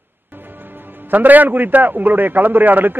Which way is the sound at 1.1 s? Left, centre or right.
Right.